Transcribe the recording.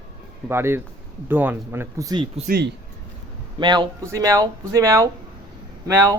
বাড়ির ডন মানে পুসি, পুসি ম্যাও, পুসি ম্যাও, পুসি ম্যাও ম্যাও।